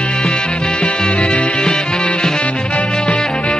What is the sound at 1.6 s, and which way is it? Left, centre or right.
Music, left.